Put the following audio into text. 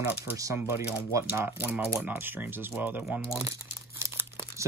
Up for somebody on Whatnot, one of my Whatnot streams as well, that won one. So.